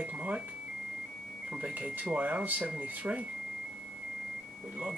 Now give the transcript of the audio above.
Mike from VK2IR 73. We log